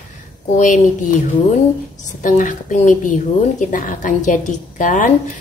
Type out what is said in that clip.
Kue mie bihun, setengah keping mie bihun kita akan jadikan